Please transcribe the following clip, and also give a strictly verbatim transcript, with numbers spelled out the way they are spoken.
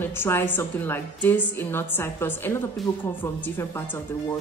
To try something like this in North Cyprus. A lot of people come from different parts of the world.